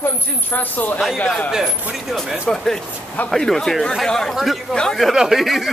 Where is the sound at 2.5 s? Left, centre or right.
Centre.